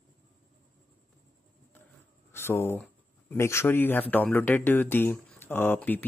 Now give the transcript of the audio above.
So make sure you have downloaded the